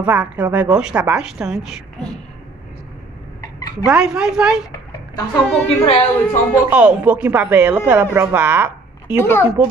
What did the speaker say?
Vaca, ela vai gostar bastante. Vai, vai, vai. Dá só um pouquinho pra ela, só um pouquinho. Ó, um pouquinho pra Bela, pra ela provar. E um pouquinho pro